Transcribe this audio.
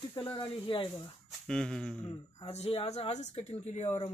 Colour आणि हे आहे बघा. हम्म, हम्म, हम्म. आज हे आजच कटिंग केली यावर.